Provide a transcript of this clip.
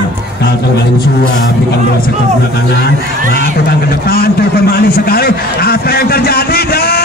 Kalteng kali ini sudah berikan bola sektor sebelah kanan, lakukan ke depan, cukup manis sekali. Apa yang terjadi?